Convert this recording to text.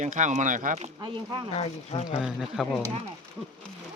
ยงข้างออกมาหน่อยครับ ยิงข้างหน่อย นะครับผม ข้างหน่อย